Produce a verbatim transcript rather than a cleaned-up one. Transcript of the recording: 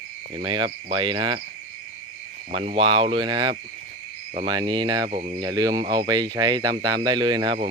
เห็นไหมครับใบนะฮะ มันวาวเลยนะครับ ประมาณนี้นะครับผมอย่าลืมเอาไปใช้ตามๆได้เลยนะครับผม